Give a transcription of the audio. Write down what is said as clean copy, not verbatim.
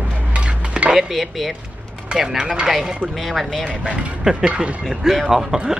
เบสเบสเบสแถมน้ำลำไยให้คุณแม่วันแม่หน่อยไปหนึ่งแก้ว อ๋อ